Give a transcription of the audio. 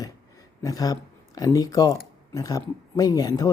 นะครับ อันนี้ก็นะครับไม่แหงนเท่า